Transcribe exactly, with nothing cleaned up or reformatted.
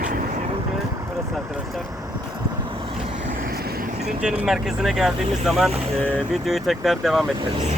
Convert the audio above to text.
Şirince burası arkadaşlar. Şirince'nin merkezine geldiğimiz zaman e, videoyu tekrar devam ettiririz.